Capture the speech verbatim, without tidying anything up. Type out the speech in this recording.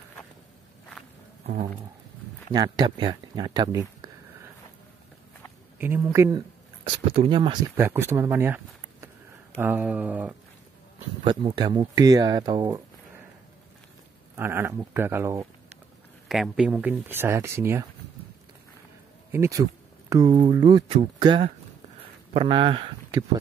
Oh, nyadap ya, nyadap nih. Ini mungkin sebetulnya masih bagus teman-teman ya. Uh, buat muda-mudi ya, atau anak-anak muda kalau camping mungkin bisa ya di sini ya. Ini juga dulu juga pernah dibuat.